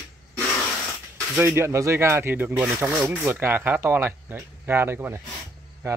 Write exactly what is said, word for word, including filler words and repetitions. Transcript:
Dây điện và dây ga thì được luồn ở trong cái ống ruột gà khá to này. Đấy, ga đây các bạn này. Ga.